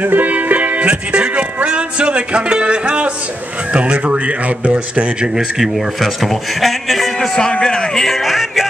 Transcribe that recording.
Plenty to go round, so they come to my house. The Livery Outdoor Stage at Whiskey War Festival. And this is the song that I hear. I'm